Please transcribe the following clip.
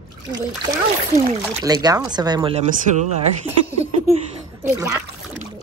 Legal. Legal? Você vai molhar meu celular. Legal.